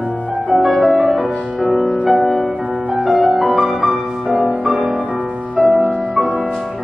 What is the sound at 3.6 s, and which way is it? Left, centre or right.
Music, right.